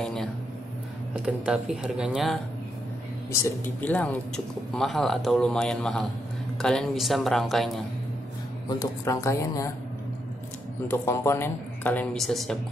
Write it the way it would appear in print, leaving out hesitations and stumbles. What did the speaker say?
Lainnya. Akan tetapi harganya bisa dibilang cukup mahal atau lumayan mahal. Kalian bisa merangkainya. Untuk rangkaiannya, untuk komponen, kalian bisa siapkan.